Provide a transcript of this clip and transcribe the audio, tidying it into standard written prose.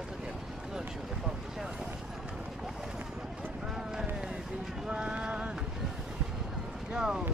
这点乐趣我放不下的。哎，冰砖，要。